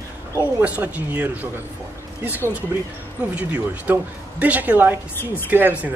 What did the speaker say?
Ou é só dinheiro jogado fora? Isso que vamos descobrir no vídeo de hoje. Então, deixa aquele like, se inscreve se ainda